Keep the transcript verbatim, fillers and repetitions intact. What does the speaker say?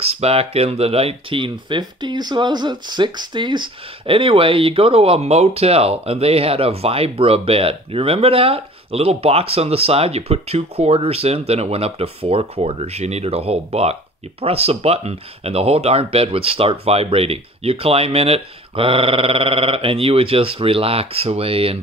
Back in the nineteen fifties, was it? sixties? Anyway, you go to a motel and they had a Vibra bed. You remember that? A little box on the side, you put two quarters in, then it went up to four quarters. You needed a whole buck. You press a button and the whole darn bed would start vibrating. You climb in it, and you would just relax away and